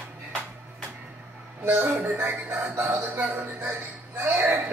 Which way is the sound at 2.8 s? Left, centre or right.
Right.